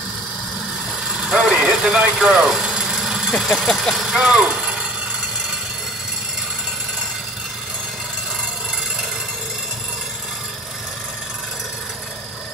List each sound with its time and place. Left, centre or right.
1.2 s vehicle: right
2.0 s speech: right; by 4.2 s centre
4.2 s speech: centre